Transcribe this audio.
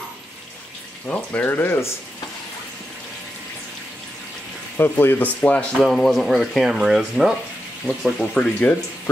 Well, there it is. Hopefully the splash zone wasn't where the camera is. Nope. Looks like we're pretty good.